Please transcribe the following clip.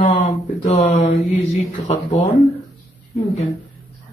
بده يجيك غضبان يمكن.